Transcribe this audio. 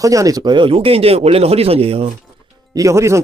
선이 하나 있을 거예요. 요게 이제 원래는 허리선이에요. 이게 허리선.